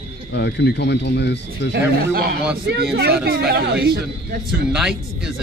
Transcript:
Can you comment on those Everyone wants to be inside of speculation. Tonight is